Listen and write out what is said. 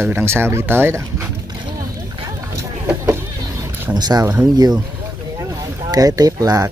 Từ đằng sau đi tới đó. Đằng sau là hướng dương. Kế tiếp là.